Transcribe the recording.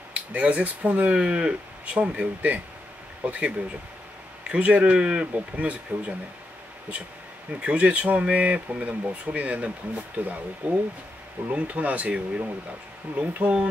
내가 색소폰을 처음 배울 때 어떻게 배우죠? 교재를 뭐 보면서 배우잖아요. 그렇죠? 그럼 교재 처음에 보면은 뭐 소리 내는 방법도 나오고 뭐 롱톤 하세요 이런 것도 나오죠. 그럼 롱톤.